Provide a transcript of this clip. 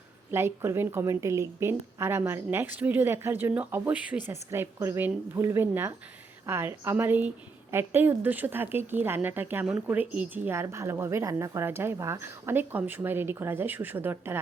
Like করবেন, কমেন্টে লিখবেন। আর আমার নেক্সট ভিডিও দেখার জন্য অবশ্যই সাবস্ক্রাইব করবেন, ভুলবেন না। আর আমার এই একটাই উদ্দেশ্য থাকে কি রান্নাটা কেমন করে ইজি আর ভালোভাবে রান্না করা যায় বা অনেক কম সময় রেডি করা যায় সুস্বাদু একটা।